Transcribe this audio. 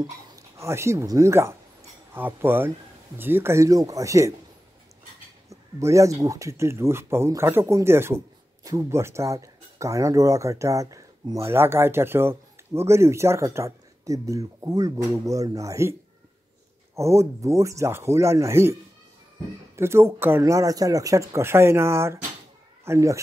अशी भूमिका आपण जे काही लोक असे बऱ्याच गोष्टीतले दोष पाहून खातो, कोणते असो, चूप बसतात, कानाडोळा करतात, मला काय त्याचं वगैरे विचार करतात, ते बिलकुल बरोबर नाही. अहो, दोष दाखवला नाही तर तो करणाराच्या लक्षात कसा येणार? आणि लक्षात.